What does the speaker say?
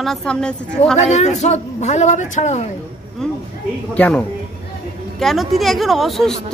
থানার সামনে এসেছি, থানায় এসেছি। ভালোভাবে ছাড়া হয়। কেন? কেন তিনি একজন অসুস্থ।